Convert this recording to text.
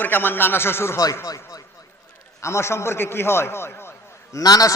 আমার নানা শ্বশুর হয়। আমার সম্পর্কে কি হয়? নানা।